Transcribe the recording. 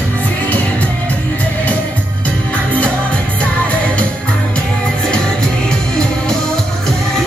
See, baby, I'm so excited. I'm in too deep.